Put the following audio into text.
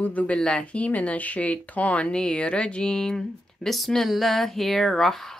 A'udhu billahi minash shaitanir rajeem. Bismillahir.